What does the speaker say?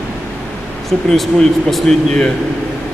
Что происходит в последние